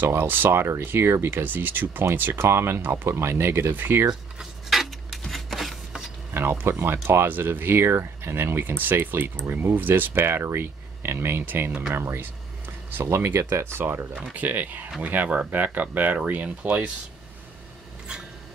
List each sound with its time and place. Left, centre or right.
0.0 s speech: right
4.4 s a sound: centre
6.3 s speech: right
11.9 s a sound: right
13.0 s speech: right
14.3 s speech: right